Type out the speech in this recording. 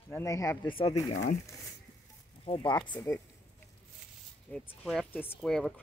Then they have this other yarn, a whole box of it. It's Crafter's Square.